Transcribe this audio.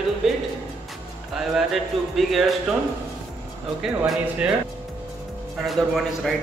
Little bit. I have added two big air stone. Okay, one is here, another one is right.